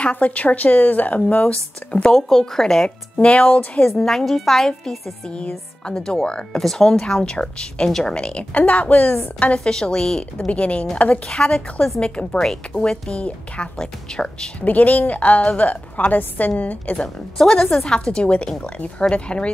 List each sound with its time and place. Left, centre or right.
0.0 s speech: left
2.0 s a woman's voice: centre
3.2 s speech: left
4.0 s a woman's voice: centre
6.6 s a woman's voice: centre
6.9 s a woman's voice: centre
8.5 s a woman's voice: left
9.6 s a woman's voice: centre
12.8 s a woman's voice: centre
13.1 s a woman's voice: left
14.6 s a woman's voice: left
17.0 s a woman's voice: centre